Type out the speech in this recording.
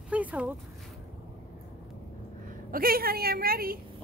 Please hold. Okay, honey, I'm ready.